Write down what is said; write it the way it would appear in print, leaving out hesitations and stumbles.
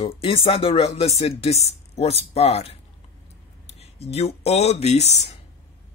So inside the rail, let's say this was bad. You owe this.